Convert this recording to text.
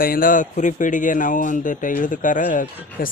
ಇಂದ ಕುರಿ ಪೀಡಿಗೆ ನಾವು ಒಂದು ಇಳಿದಕಾರ.